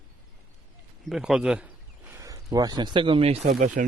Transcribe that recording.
Wychodzę właśnie z tego miejsca, obecnie.